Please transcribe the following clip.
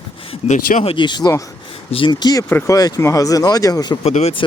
До чого дійшло? Жінки приходять в магазин одягу, щоб подивитися.